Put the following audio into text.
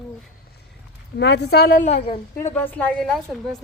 मग आता चालायला लागन, तिकडे बस लागेल असेल बस.